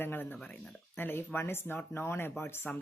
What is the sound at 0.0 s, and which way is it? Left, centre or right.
Speech, left.